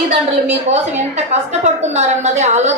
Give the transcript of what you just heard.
తల్లిదండ్రులు మీకోసం ఎంత కష్టపడుతున్నారన్నది.